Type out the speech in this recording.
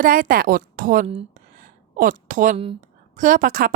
ได้แต่อดทน อดทน เพื่อประคับ